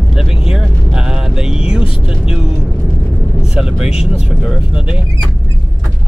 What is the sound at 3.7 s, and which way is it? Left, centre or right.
Speech, centre.